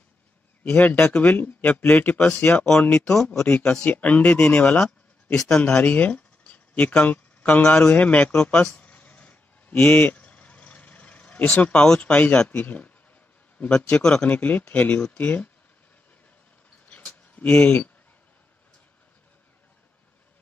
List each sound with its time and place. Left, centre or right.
0.7 s speech: left
2.4 s speech: centre
4.8 s a sound: centre
5.6 s speech: left
8.8 s vehicle: left
11.6 s speech: centre
13.9 s speech: centre
16.8 s a sound: left